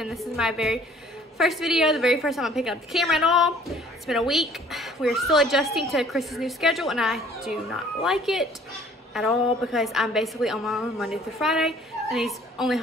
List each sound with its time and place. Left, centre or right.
0.0 s a woman's voice: centre